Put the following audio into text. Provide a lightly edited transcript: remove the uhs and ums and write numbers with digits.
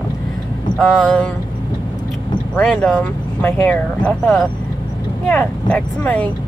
Random, my hair. Yeah, back to my